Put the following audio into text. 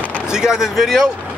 See you guys in the video.